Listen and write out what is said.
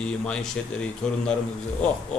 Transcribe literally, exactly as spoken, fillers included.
Maişetleri iyi, torunlarımız güzel. Oh oh.